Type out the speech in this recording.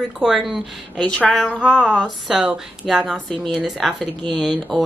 Recording a try on haul, so y'all gonna see me in this outfit again, or